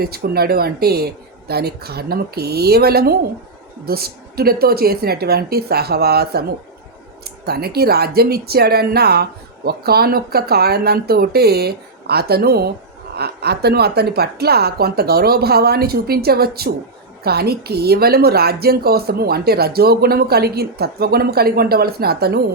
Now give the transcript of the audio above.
తెచ్చుకున్నాడు అంటే దానికి కారణము కేవలము దుష్టులతో చేసినటువంటి సహవాసము. తనకి రాజ్యం ఇచ్చాడన్న ఒకానొక్క కారణంతో అతను అతని పట్ల కొంత గౌరవభావాన్ని చూపించవచ్చు. కానీ కేవలము రాజ్యం కోసము అంటే రజోగుణము కలిగి సత్వగుణము కలిగి ఉండవలసిన అతను.